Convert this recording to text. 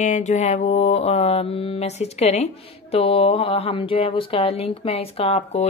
जो है वो मैसेज करें तो हम जो है वो उसका लिंक मैं इसका आपको।